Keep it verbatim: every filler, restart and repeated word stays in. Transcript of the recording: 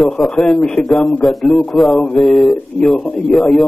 בתוככם שגם גדלו כבר והיום.